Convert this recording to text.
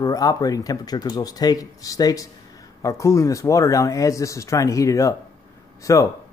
Operating temperature, because those stakes are cooling this water down as this is trying to heat it up. So.